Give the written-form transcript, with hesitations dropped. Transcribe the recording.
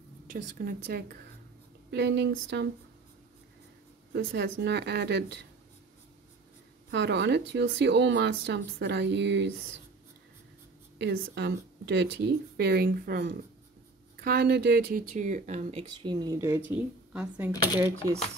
Just gonna take blending stump. This has no added powder on it. You'll see all my stumps that I use is dirty, varying from kind of dirty to extremely dirty. I think the dirtiest